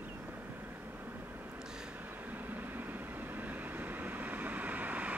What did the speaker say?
(no speech)